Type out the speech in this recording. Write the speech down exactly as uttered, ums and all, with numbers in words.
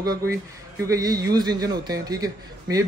होगा कोई, क्योंकि ये यूज्ड इंजन होते हैं, ठीक है। मे।